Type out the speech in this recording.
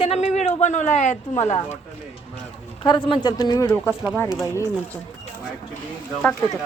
ना मी व्हिडिओ बनवलाय तुम्हाला. खरंच म्हणचाल तुम्ही, व्हिडिओ कसला भारी बाई म्हणचाल. टाक त्याच्यात.